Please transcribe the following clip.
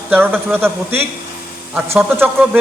13টা চূড়া তার প্রতীক। আর ষটচক্র।